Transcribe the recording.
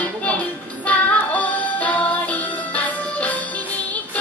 てる。さあ踊りましょう。見に。